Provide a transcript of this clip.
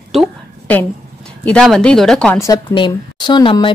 to 10. இதான் வந்து இதோட concept name. So நம்ம